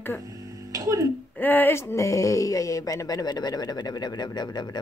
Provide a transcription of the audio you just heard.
Is, nee, ja, bijna, bijna, bijna, bijna, bijna, bijna, bijna, bijna, bijna, bijna.